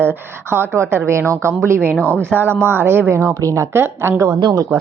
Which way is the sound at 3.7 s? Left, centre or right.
Right.